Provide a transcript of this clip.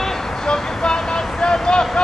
Show your back, that's it, lock.